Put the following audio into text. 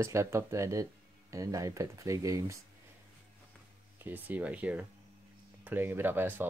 This laptop to edit and the iPad to play games. Okay, you see right here, playing a bit of Asphalt.